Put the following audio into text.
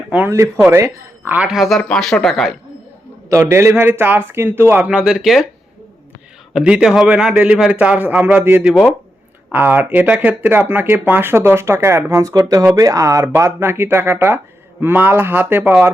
Only ফরে 8500 টাকায়। তো ডেলিভারি চার্জ কিন্তু আপনাদেরকে দিতে হবে না, ডেলিভারি চার্জ আমরা দিয়ে দিব। আর এটা ক্ষেত্রে আপনাকে 510 টাকা অ্যাডভান্স করতে হবে, আর বাদ বাকি টাকাটা মাল হাতে পাওয়ার।